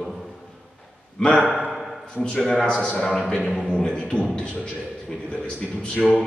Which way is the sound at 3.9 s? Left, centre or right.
Left.